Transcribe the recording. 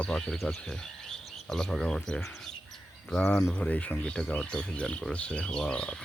পাকের কাছে। আল্লাহ পাক আমাকে প্রাণ ভরে এই সঙ্গীতটা গাওয়ার তৌফিক দান করেছে। ওয়া।